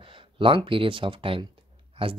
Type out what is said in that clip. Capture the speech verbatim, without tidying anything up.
long periods of time. As